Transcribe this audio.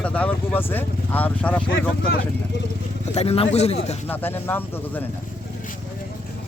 দাবার খুব আছে আর সারা শরীর রক্ত বসেন না। তাই নাম কইছে নাকি? না, তাই নাম তো জানি না।